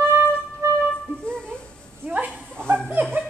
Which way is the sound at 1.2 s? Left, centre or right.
Centre.